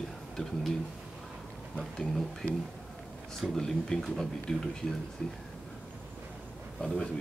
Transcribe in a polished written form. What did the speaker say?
Definitely nothing, no pain. So the limping could not be due to here, you see. Otherwise we